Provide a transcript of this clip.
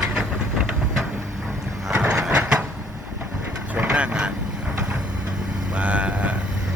พามา ชมหน้างาน มา